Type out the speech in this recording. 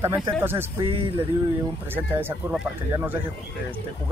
Entonces fui y le di un presente a esa curva para que ya nos deje jugar.